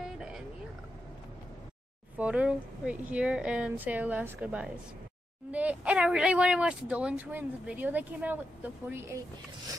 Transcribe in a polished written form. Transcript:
And yeah. Photo right here and say our last goodbyes. And I really want to watch the Dolan Twins video that came out with the 48.